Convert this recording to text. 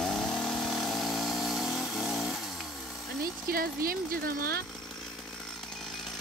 Anne hiç kiraz yiyemeyeceğiz ama.